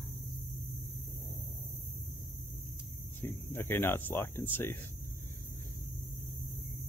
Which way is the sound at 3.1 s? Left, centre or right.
Centre.